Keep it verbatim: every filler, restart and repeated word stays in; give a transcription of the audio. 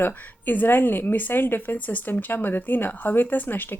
इस्रायलने missile defence सिस्टमच्या मदतीनं हवेतच नष्ट.